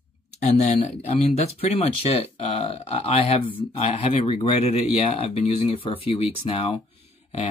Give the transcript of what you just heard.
And then, I mean, that's pretty much it. I haven't regretted it yet. I've been using it for a few weeks now.